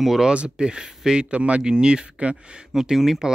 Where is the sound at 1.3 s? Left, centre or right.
Right.